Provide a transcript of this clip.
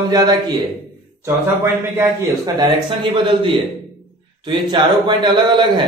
ज्यादा किए। चौथा पॉइंट में क्या किए, उसका डायरेक्शन ही बदल दिए। तो ये चारों पॉइंट अलग अलग है।